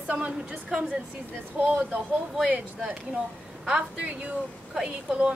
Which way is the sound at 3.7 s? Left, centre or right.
Centre.